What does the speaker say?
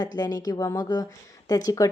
घातल्याने किंवा मग त्याची.